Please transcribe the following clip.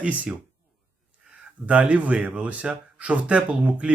І сів. Далі виявилося, що в теплому кліматі.